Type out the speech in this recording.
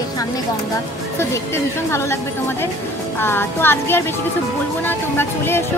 সামনে গঙ্গা, তো দেখতে ভীষণ ভালো লাগবে তোমাদের। তো আজকে আর বেশি কিছু বলবো না, তোমরা চলে এসো।